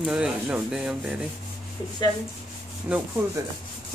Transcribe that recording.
No, that ain't no damn daddy. 57? Nope, who's that?